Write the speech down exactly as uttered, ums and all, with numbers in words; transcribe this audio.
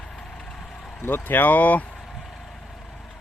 รถแถว